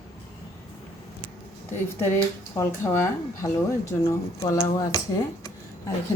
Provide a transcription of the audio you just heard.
তো ইফতারে ফল খাওয়া ভালো, এর জন্য কলাও আছে। আর এখানে।